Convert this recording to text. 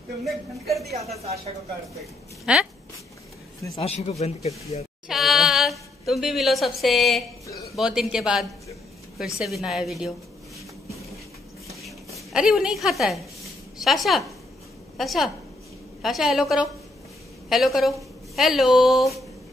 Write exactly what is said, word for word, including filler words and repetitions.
तुमने बंद कर दिया था साशा को कार्तिक। हैं? तुमने साशा को बंद कर दिया। अच्छा, तुम भी मिलो सबसे, बहुत दिन के बाद फिर से भी नया वीडियो। अरे वो नहीं खाता है। Sasha Sasha Sasha hello करो, हेलो करो, हेलो।